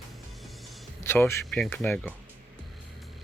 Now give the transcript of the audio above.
Coś pięknego.